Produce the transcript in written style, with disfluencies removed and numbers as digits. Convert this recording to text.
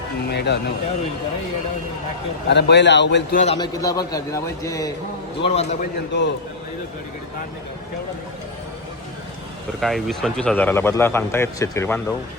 Made. अरे बैल आहो बैल तुला आम्ही कितला पण करते ना बैल जे जोड वाजला बैल तो. तर काय 20-25 हजाराला बदला सांगतायत शेतकरी बांधव.